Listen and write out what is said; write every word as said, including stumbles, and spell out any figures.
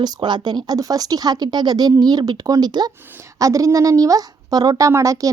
ಕಲಿಸ್ಕೊಳತ್ತೇನೆ. ಅದು ಫಸ್ಟಿಗೆ ಹಾಕಿಟ್ಟಾಗ ಅದೇನು ನೀರು ಬಿಟ್ಕೊಂಡಿತ್ತಲ್ಲ, ಅದರಿಂದನ ನೀವು ಪರೋಟ ಮಾಡೋಕೆ.